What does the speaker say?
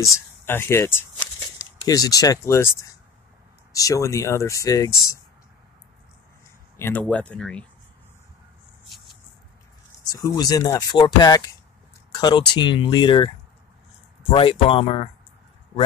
Is a hit. Here's a checklist showing the other figs and the weaponry. So who was in that 4-pack? Cuddle Team Leader, Bright Bomber,